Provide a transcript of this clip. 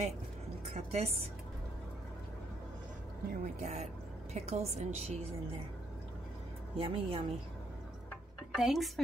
Right, cut this. Here we got pickles and cheese in there. Yummy, yummy. Thanks for